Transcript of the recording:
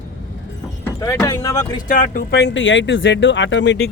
Toyota Innova Crysta 2.8 Z automatic.